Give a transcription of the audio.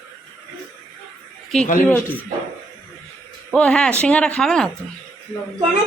কি কি বলছিস? ও হ্যাঁ, সিঙ্গারা খাবে না তো। কেন?